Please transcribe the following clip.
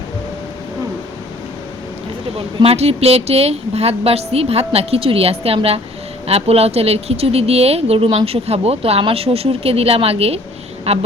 মাটির প্লেটে ভাত বাড়ছি, ভাত না খিচুড়ি। আজকে আমরা পোলাও চালের খিচুড়ি দিয়ে গরুর মাংস খাবো। তো আমার শ্বশুরকে দিলাম আগে, আব্বা।